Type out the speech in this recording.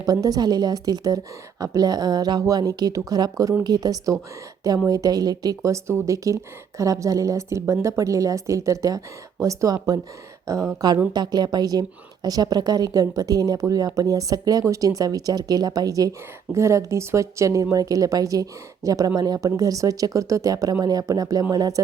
बंद झालेल्या असतील तर आपल्या राहू आणि केतू खराब करून घेत असतो. त्यामुळे त्या इलेक्ट्रिक वस्तू देखील खराब झालेल्या असतील, बंद पडलेल्या असतील तर त्या वस्तू आपण काढून टाकल्या पाहिजे. अशा प्रकारे गणपती येण्यापूर्वी आपण या सगळ्या गोष्टींचा विचार केला पाहिजे. घर अगदी स्वच्छ निर्मळ केलं पाहिजे. ज्याप्रमाणे आपण घर स्वच्छ करतो त्याप्रमाणे आपण आपल्या मनाचं.